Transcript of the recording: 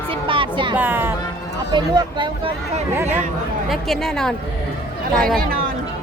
10 บาท 10 จ้ะ บาท เอาไปลวกแล้วก็ค่อย เดี๋ยวเดี๋ยวได้กินแน่นอน อร่อยแน่นอน